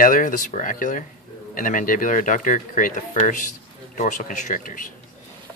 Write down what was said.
Together, the spiracular and the mandibular adductor create the first dorsal constrictors.